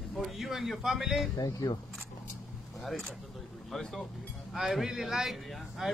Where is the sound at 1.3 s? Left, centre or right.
Left.